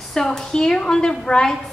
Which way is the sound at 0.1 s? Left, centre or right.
Centre.